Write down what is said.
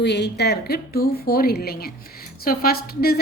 8 தான் இருக்குது, 2 4 இல்லைங்க. So first design.